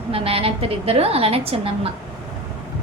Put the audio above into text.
మా మేనత్తలు ఇద్దరు, అలానే చిన్నమ్మ.